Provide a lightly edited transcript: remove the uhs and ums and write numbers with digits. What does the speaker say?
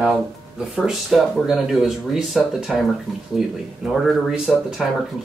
Now, the first step we're going to do is reset the timer completely. In order to reset the timer